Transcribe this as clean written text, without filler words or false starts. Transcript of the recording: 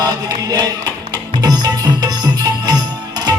की जय.